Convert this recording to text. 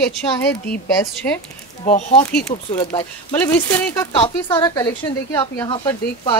अच्छा है, the best है, बहुत ही खूबसूरत बैग। मतलब इस तरह का काफ़ी सारा कलेक्शन देखिए आप यहाँ पर देख पा।